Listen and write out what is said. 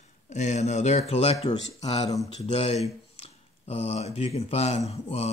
And they're a collector's item today. If you can find